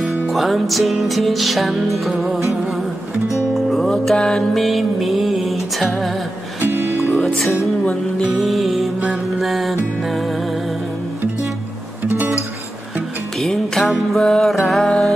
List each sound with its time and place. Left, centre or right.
0.3 s music: centre
3.5 s music: centre
6.6 s music: right
8.4 s music: centre
13.4 s music: centre